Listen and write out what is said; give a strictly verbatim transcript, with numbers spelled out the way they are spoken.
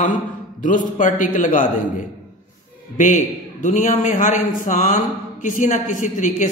हम दुरुस्त पर टिक लगा देंगे। बे, दुनिया में हर इंसान किसी न किसी तरीके।